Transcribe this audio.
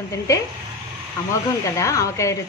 తింటే అమోఘం కదా ఆవకాయ రుచి.